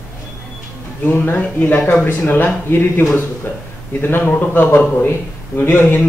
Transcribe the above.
ಇವನ್ನ ಈ ಲೆಕ್ಕ ಬಿಡಿಸಿನಲ್ಲ, ಈ ರೀತಿ ಬಿಡಿಸ್ಬೇಕು. ಇದನ್ನ ನೋಟ್ಬುಕ್ದಾಗ ಬರ್ಕೋರಿ. ವಿಡಿಯೋ ಹಿಂದೆ.